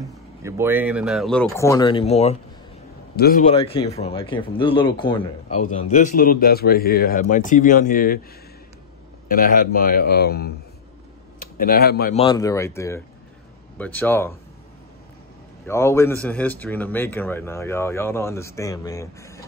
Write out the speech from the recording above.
Your boy ain't in that little corner anymore. This is what I came from. I came from this little corner. I was on this little desk right here. I had my TV on here, and I had my monitor right there. But y'all witnessing history in the making right now, y'all. Y'all don't understand, man.